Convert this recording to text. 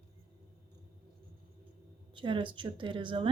Через 4 зелені.